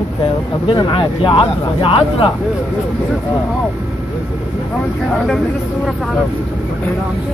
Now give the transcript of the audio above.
ربنا معاك يا عذرا يا عذرا. الصورة في العربية.